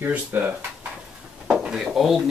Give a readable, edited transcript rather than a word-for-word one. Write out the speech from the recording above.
Here's the old